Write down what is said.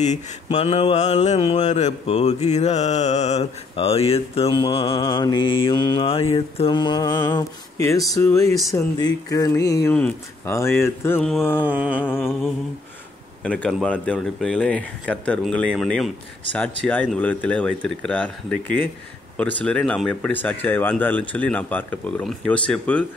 மணவாளன் வரப்போகிறார். ஆயத்தமா நீயும் ஆயத்தமா, இயேசுவை சந்திக்க நீயும் ஆயத்தமா. எனக்கு அன்பான தேவனுடைய பிள்ளைகளே, கர்த்தர் உங்களையும் என்னையும் சாட்சியாய் இந்த உலகத்திலே வைத்திருக்கிறார். இன்றைக்கு ஒரு சிலரை நாம் எப்படி சாட்சியாய் வாழ்ந்தார்கள் சொல்லி நாம் பார்க்க போகிறோம். யோசேப்பு.